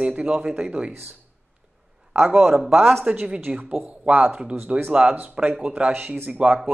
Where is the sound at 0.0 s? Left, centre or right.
Right.